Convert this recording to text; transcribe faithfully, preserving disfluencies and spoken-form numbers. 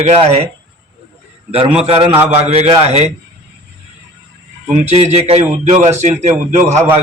वेगळा आहे, धर्मकारण हा भाग वेगळा आहे, तुमचे जे काही उद्योग असतील ते उद्योग हा भाग.